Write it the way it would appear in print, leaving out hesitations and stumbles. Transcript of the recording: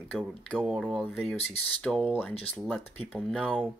Go all to all the videos he stole and just let the people know.